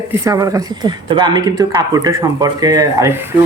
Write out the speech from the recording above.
লাগতেছে আমার কাছে তো। তবে আমি কিন্তু কাপড়টা সম্পর্কে আরেকটু।